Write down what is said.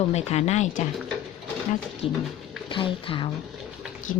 ต้มไว้ถ่านายจ้ะ ลาวสิกินไข่ขาว กิน